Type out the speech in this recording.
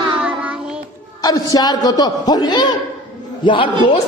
अरे चार को तो अरे यार दोस्त।